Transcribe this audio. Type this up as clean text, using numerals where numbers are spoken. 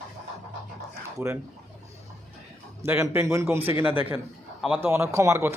ঘুরেন, দেখেন পেঙ্গুইন কমছে কিনা দেখেন। আমার তো অনেক কমার কথা।